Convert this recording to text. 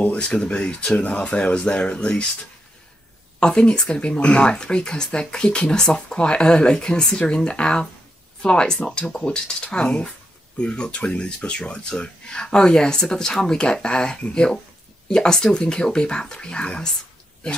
It's going to be 2.5 hours there at least. I think it's going to be more like 3 because they're kicking us off quite early, considering that our flight's not till 11:45. We've got 20 minutes bus ride, so. Oh yeah, so by the time we get there, I still think it'll be about 3 hours. Yeah.